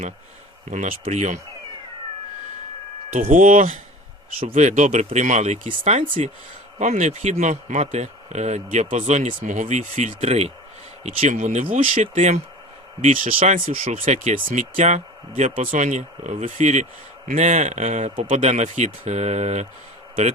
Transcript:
На наш прийом. Того, щоб ви добре приймали якісь станції, вам необхідно мати діапазонні смугові фільтри. І чим вони вужчі, тим більше шансів, що всяке сміття в діапазоні в ефірі не попаде на вхід.